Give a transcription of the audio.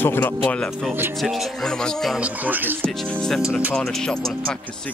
Smoking up boy like filter tips. Run a man down if I don't get stitched. Step in the corner shop, want a pack of cigs.